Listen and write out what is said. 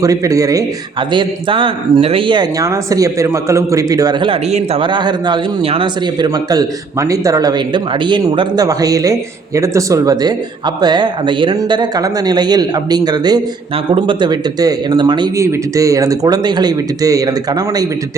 குறிப்பிடுகிறேன். அதே தான் நிறைய ஞானாசிரிய பெருமக்களும் குறிப்பிடுவார்கள். அடியேன் தவறாக இருந்தாலும் ஞானாசிரிய பெருமக்கள் மன்னித்தருள வேண்டும். அடியேன் உணர்ந்த வகையிலே எடுத்து சொல்வது. அப்போ அந்த இரண்டரை கலந்த நிலையில் அப்படிங்கிறது, நான் குடும்பத்தை விட்டுட்டு, எனது மனைவியை விட்டுட்டு, எனது குழந்தைகளை விட்டுட்டு, எனது கணவனை விட்டுட்டு.